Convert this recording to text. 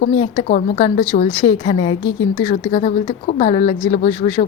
একটা কর্মকাণ্ড চলছে এখানে আর কি। কিন্তু সত্যি কথা বলতে খুব ভালো লাগছিল বসে বসে।